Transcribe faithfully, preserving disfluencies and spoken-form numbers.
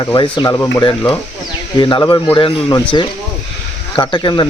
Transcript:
నాకు వయసు నలభై మూడేండ్లు. ఈ నలభై మూడేండ్ల నుంచి కట్ట కింద.